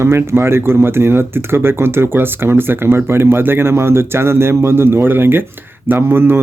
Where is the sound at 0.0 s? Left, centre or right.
Right.